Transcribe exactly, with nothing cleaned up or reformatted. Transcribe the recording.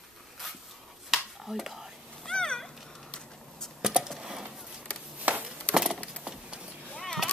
iPod.